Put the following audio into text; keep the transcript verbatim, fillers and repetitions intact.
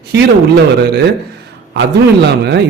Hero உள்ள வர்றாரு. அதுவும் இல்லாம.